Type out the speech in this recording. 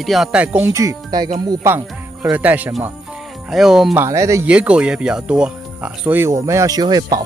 一定要带工具，带个木棒或者带什么。还有马来的野狗也比较多啊，所以我们要学会保。